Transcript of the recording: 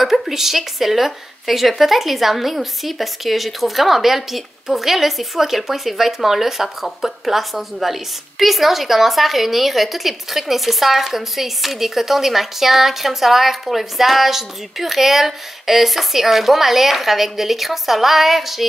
Un peu plus chic celle-là. Fait que je vais peut-être les amener aussi parce que je les trouve vraiment belles. Puis pour vrai, là, c'est fou à quel point ces vêtements-là, ça prend pas de place dans une valise. Puis sinon, j'ai commencé à réunir tous les petits trucs nécessaires comme ça ici. Des cotons démaquillants, crème solaire pour le visage, du Purell. Ça, c'est un baume à lèvres avec de l'écran solaire. J'ai